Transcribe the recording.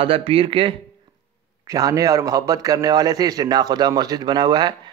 दादा पीर के चाहने और मोहब्बत करने वाले थे, इसलिए नाखुदा मस्जिद बना हुआ है।